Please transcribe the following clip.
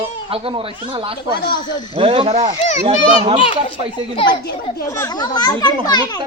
হালকা নড়াইছে না, last one. দুইজন হলুদ কার্ড পাইছে কিন্তু, দুইজন হলুদ।